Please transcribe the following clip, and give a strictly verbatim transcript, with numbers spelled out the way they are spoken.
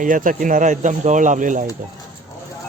मैयाचा किनारा एकदम जवळ लाभलेला आहे इथं.